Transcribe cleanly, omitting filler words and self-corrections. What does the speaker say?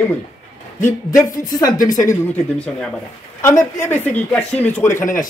Mun ye ni sisan denmisɛnnin ninnu tɛ denmisɛnnin abada. An bɛ e bɛ se k'i ka si min cogo di ka ne ka.